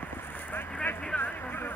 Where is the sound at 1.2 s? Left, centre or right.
Left.